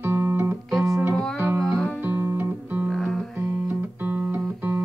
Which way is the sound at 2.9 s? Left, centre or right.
Centre.